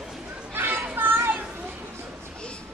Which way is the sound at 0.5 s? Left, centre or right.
Right.